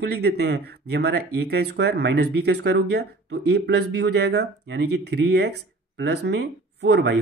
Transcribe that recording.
लिख देते हैं, ये हमारा ए का square minus B का स्क्वायर हो गया, तो ए प्लस बी हो जाएगा, यानी कि 3x plus में 4y।